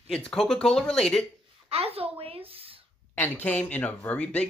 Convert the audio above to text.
It's Coca-Cola related. As always. And it came in a very big